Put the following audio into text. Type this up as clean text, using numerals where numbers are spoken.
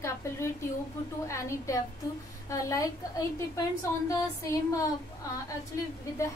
Capillary tube to any depth. Like it depends on the same, actually with the